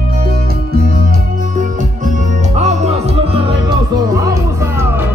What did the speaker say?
Aguas, Lucas Reynoso, abusado.